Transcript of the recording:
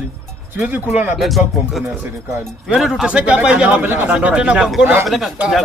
Siwezi kula na bedbug kwa mkono ya serikali. Tuende tuteseke hapa nje alafu tuteseke tena kwa mkono. Nawapeleka.